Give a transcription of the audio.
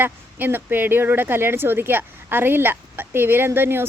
എന്ന് പേടിയോടുകൂടെ കല്യാണി ചോദിക്കുക. അറിയില്ല, ടിവിയിൽ എന്തോ ന്യൂസ്.